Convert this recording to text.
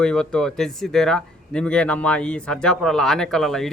ಇವತ್ತು ತ್ಯಜಿಸಿದ್ದೀರಾ. ನಿಮಗೆ ನಮ್ಮ ಈ ಸರ್ಜಾಪುರ ಅಲ್ಲ, ಆನೇಕಲ್ಲಲ್ಲ, ಇಡೀ.